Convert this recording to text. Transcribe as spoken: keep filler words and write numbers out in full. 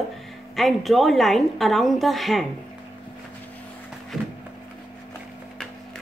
And draw line around the hand.